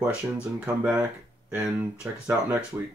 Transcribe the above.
Questions and come back and check us out next week.